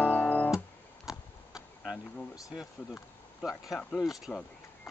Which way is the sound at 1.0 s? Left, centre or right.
Centre.